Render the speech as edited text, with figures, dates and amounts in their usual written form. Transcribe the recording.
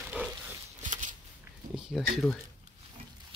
息が白い。